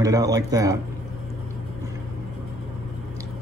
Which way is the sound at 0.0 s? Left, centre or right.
Centre.